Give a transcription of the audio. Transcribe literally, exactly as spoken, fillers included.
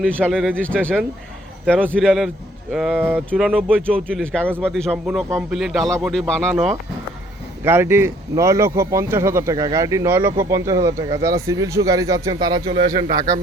উনিশ সালের রেজিস্ট্রেশন, তেরো সিরিয়ালের চুরানব্বই চৌচল্লিশ, কাগজপাতি সম্পূর্ণ কমপ্লিট, ডালা বডি বানানো। গাড়িটি নয় লক্ষ পঞ্চাশ হাজার টাকা। গাড়িটি নয় লক্ষ পঞ্চাশ হাজার টাকা। যারা সিভিল শু গাড়ি চাচ্ছেন, তারা চলে আসেন ঢাকা।